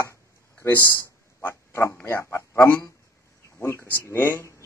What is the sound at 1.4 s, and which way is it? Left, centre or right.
Pig, left.